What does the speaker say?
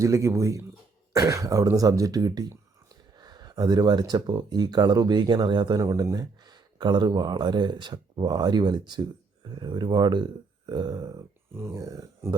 ജില്ലയ്ക്ക് പോയി അവിടുന്ന് സബ്ജക്റ്റ് കിട്ടി. അതിൽ വരച്ചപ്പോൾ ഈ കളർ ഉപയോഗിക്കാൻ അറിയാത്തതിനെ കൊണ്ട് തന്നെ കളറ് വളരെ വാരി വലിച്ച് ഒരുപാട് എന്താ.